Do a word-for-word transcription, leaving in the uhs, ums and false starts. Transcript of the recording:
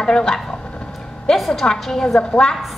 Level. This Hitachi has a black